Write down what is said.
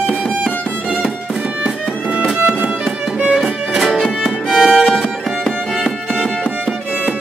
(no speech)